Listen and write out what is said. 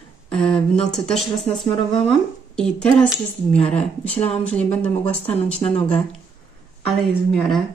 W nocy też raz nasmarowałam i teraz jest w miarę. Myślałam, że nie będę mogła stanąć na nogę, ale jest w miarę.